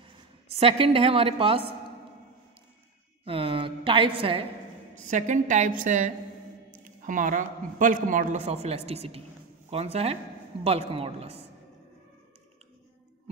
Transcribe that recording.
Second है हमारे पास types है, सेकंड टाइप्स है हमारा bulk modulus of elasticity. कौन सा है? Bulk modulus.